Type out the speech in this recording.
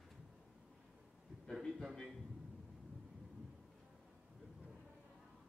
Permítanme.